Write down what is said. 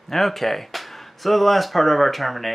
Okay, so the last part of our